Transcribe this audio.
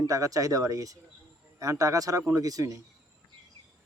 টাকার চাহিদা বাড়ে গেছে। এখন টাকা ছাড়া কোনো কিছুই নেই।